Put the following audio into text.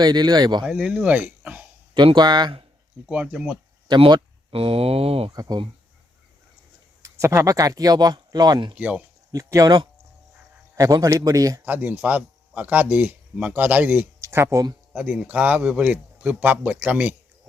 อยๆเรื่อยๆบ่ ไปเรื่อย จนกว่า ๆจนกว่าจะหมด จะหมด โอ้ครับผม สภาพอากาศเกี่ยวบ่ร้อน เกี่ยว เกี่ยวเนาะให้ผลผลิตบ่ดี ถ้าดินฟ้าอากาศดี มันก็ได้ดี ครับผม ถ้าดินค้าวิปริตพืชพับเบิดก็มี